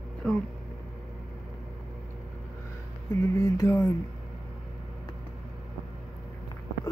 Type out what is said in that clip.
In the meantime,